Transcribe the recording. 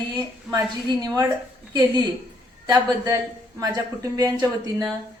माझी ही निवड केली त्याबद्दल माझ्या कुटुंबियांच्या वतीनं.